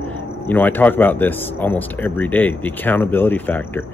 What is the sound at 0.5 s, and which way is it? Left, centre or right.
Speech, centre.